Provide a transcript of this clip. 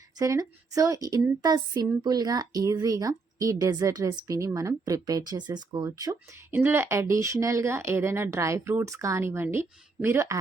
సరేనా? సో, ఇంత సింపుల్గా, ఈజీగా ఈ డెజర్ట్ రెసిపీని మనం ప్రిపేర్ చేసేసుకోవచ్చు. ఇందులో అడిషనల్గా ఏదైనా డ్రై ఫ్రూట్స్ కానివ్వండి, మీరు.